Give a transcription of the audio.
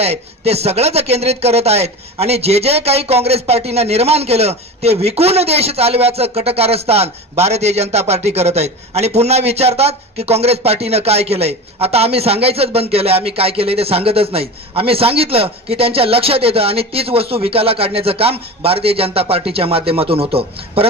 आहे ते सगळंच केंद्रित करत आहेत आणि जे जे काही काँग्रेस पार्टीनं निर्माण केलं ते विकून देश चालव्याचं कटकारस्थान भारतीय जनता पार्टी करत आहेत. आणि पुन्हा विचारतात की काँग्रेस पार्टीनं काय केलंय. आता आम्ही सांगायचंच बंद केलंय, आम्ही काय केलंय ते सांगतच नाही. आम्ही सांगितलं की त्यांच्या लक्षात येतं आणि तीच वस्तू विकायला काढण्याचं काम भारतीय जनता पार्टीच्या माध्यमातून होतं. परंतु